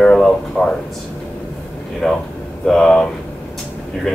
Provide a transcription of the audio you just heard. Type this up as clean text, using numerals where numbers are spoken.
Parallel cards. You know, you're going